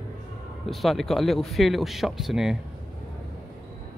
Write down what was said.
Looks like they've got a few little shops in here.